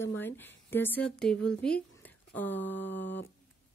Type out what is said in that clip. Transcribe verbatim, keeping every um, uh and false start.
Mind, their self they will be uh,